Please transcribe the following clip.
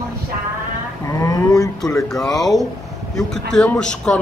Muito legal. E o que temos com a